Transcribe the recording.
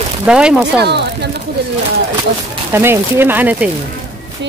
دواعي مصانع. إحنا بناخد القص. تمام. في إيه معانا تاني؟ في.